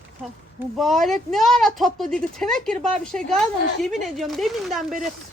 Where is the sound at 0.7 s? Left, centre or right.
Centre.